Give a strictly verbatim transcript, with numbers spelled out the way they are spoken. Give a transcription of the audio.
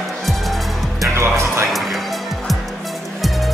രണ്ടു വാക്ക് സംസാരിക്കുകയാണ്.